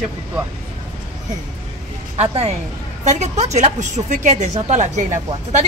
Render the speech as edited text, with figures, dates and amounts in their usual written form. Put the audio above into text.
Pour toi. Attends, hein. C'est-à-dire que toi, tu es là pour chauffer cœur des gens, toi la vieille là, quoi. C'est-à-dire